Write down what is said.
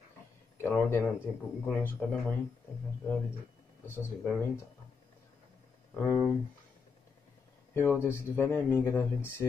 Que ela não tem tanto tempo, incluindo sua própria mãe, pela vida da sua vida inventada. Revelou ter sido velha amiga da feiticeira.